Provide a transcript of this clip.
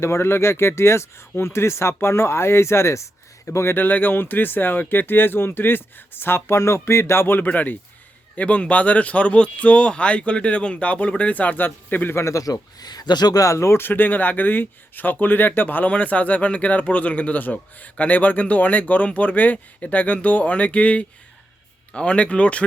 Model লাগে KTS 2956 IHRS এবং এটা লাগে 29 KTS 2956P double battery এবং বাজারের সর্বোচ্চ হাই কোয়ালিটির এবং double battery charger table ফ্যানে। দর্শকরা, লোডশেডিংয়ের আগেই সকলেরই একটা ভালো মানের চার্জার ফ্যান কেনার প্রয়োজন কিন্তু দর্শক, কারণ এবার কিন্তু অনেক গরম পড়বে, এটা কিন্তু অনেকেই অনেক লোডশেডিং।